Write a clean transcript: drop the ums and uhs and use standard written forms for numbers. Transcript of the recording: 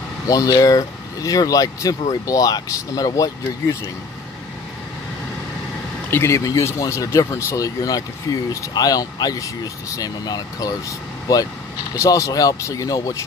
One there. These are like temporary blocks, no matter what you're using. You can even use ones that are different so that you're not confused. I just use the same amount of colors, but this also helps so you know what you're